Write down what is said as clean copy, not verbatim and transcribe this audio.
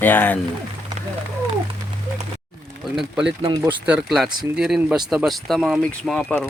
Ayan. Pag nagpalit ng booster clutch, hindi rin basta-basta mga mix mga par.